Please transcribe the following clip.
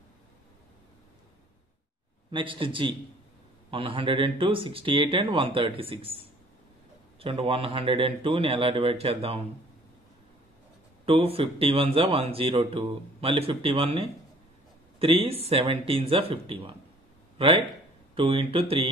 Next G, 102, 68 and 136. చూడండి, 102ని ఎలా divide చేద్దాం? 2 51 జా 102, మళ్ళీ 51ని 3 17 జా 51, right? 2 into 3.